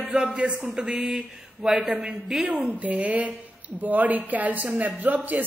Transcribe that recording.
Absorb చేసుకుంటుంది. Vitamin D ఉంటే body కాల్షియంని absorb.